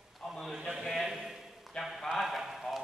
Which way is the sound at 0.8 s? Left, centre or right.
Centre.